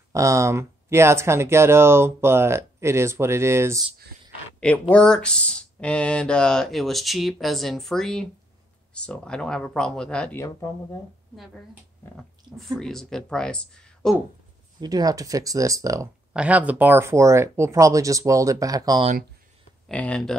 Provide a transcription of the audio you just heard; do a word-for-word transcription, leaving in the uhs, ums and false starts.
Um, yeah, it's kinda ghetto, but it is what it is. It works, and, uh, it was cheap, as in free. So I don't have a problem with that. Do you have a problem with that? Never. Yeah, free is a good price. Oh, we do have to fix this, though. I have the bar for it. We'll probably just weld it back on and, uh,